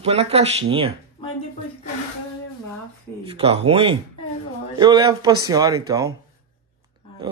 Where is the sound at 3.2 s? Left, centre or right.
Centre.